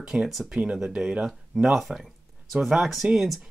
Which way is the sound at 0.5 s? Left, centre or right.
Centre.